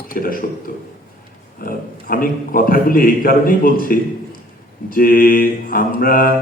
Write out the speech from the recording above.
সেটা সত্য। আমি কথাগুলি এই কারণেই বলছি যে আমরা